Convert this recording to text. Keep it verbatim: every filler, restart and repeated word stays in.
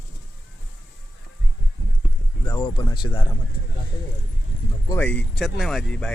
जाऊ आपण असेच आरामात. नको बाई, इच्छाच नाही माझी बाहेर.